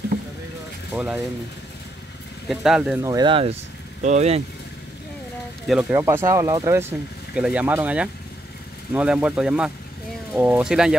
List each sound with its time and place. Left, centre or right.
0.9 s speech: centre
2.4 s speech: centre
3.0 s speech: centre
5.7 s speech: centre